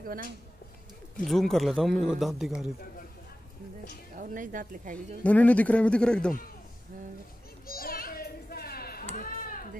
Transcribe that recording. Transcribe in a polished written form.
Zoom कर लेता हूँ, मेरे को दांत दिखा रही थी। और नहीं दांत लिखाएगी जो। नहीं नहीं नहीं, दिख रहा है, दिख रहा है एकदम। हाँ।